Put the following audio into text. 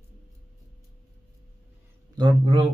Don't grow.